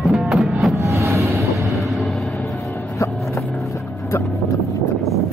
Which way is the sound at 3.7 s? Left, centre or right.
Left.